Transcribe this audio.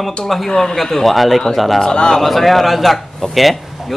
Warahmatullahi wabarakatuh. Waalaikumsalam. Nama saya Razak. Oke.